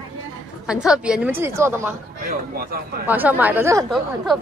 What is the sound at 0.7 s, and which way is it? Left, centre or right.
A woman's voice, centre.